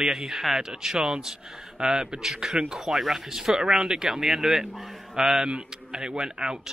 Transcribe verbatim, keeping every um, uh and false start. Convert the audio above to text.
He had a chance, uh, but just couldn't quite wrap his foot around it, get on the end of it, um, and it went out.